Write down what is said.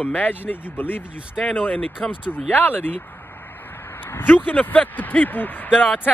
Imagine it, you believe it, you stand on it, and it comes to reality, you can affect the people that are attached.